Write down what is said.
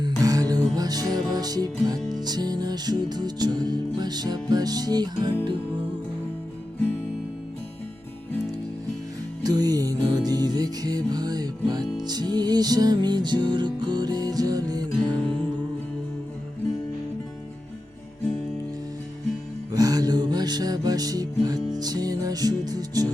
ভালোবাসাবাসি পাচ্ছে না শুধু, চল পাশাপাশি হাঁটবো। তুই নদী দেখে ভয় পাচ্ছিস, আমি জোর করে জলে নামবো। ভালোবাসাবাসি পাচ্ছে না শুধু, চল।